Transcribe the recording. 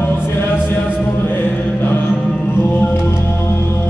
Gracias por el tambor.